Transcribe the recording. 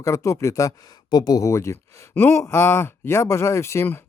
Картоплі та по погоді. Ну, а я бажаю всім.